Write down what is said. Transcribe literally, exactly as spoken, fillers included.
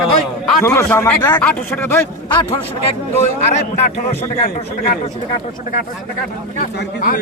ষোলোশো আমার ডাক। আঠারোশো টাকা দুই, আঠারোশো টাকা এক, দুই, আড়াই, আঠারোশো টাকা, আঠারোশো টাকা, আঠারোশো টাকা, আঠারোশো টাকা, আঠারোশো টাকা, আঠারোশো টাকা।